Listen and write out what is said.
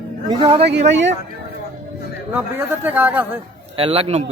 মিছা কথা কি ভাইয়ে? 90,000 টাকা আছে। 1,90,000।